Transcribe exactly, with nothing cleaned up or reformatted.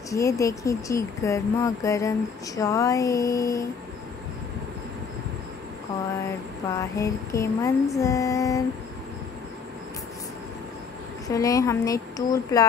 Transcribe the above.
ये देखिए जी गर्मा गर्म चाय और बाहर के मंज़र। चले हमने टूल प्लाजा।